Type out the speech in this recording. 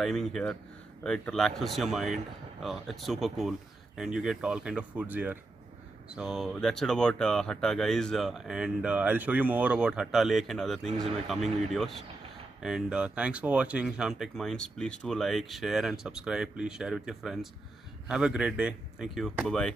Driving here. It relaxes your mind. It's super cool, and you get all kind of foods here. So that's it about Hatta, guys, and I'll show you more about Hatta Lake and other things in my coming videos. And thanks for watching Shyam Tech Minds. Please do like, share and subscribe. Please share with your friends. Have a great day. Thank you. Bye bye.